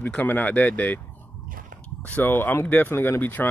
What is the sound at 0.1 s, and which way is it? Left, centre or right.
Speech, left.